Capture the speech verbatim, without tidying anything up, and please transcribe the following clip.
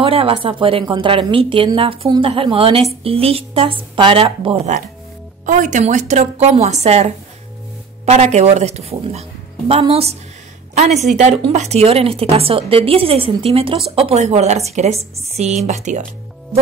Ahora vas a poder encontrar en mi tienda fundas de almohadones listas para bordar. Hoy te muestro cómo hacer para que bordes tu funda. Vamos a necesitar un bastidor, en este caso de dieciséis centímetros, o podés bordar si querés sin bastidor.